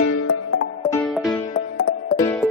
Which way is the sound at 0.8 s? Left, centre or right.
Centre.